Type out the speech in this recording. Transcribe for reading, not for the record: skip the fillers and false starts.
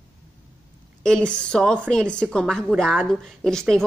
Eles sofrem, eles ficam amargurados, eles têm